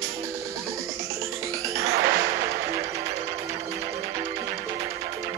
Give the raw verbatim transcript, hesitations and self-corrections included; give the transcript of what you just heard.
(no speech)